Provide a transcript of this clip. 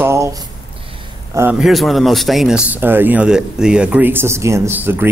Solve. Here's one of the most famous, the Greeks. This is a Greek.